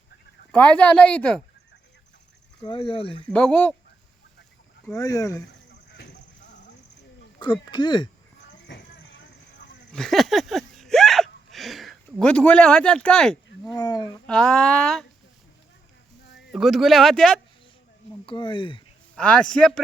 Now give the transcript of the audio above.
काय झालं इथं? काय झालंय? बघू. काय झालंय? कपके. गुदगुल्या होत्यात काय? हा. आ, गुदगुल्या होत्यात. मग काय? असे.